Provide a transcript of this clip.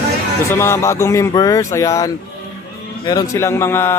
So sa mga bagong members, ayan, meron silang mga